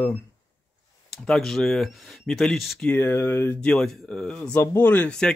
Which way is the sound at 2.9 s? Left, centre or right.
Left.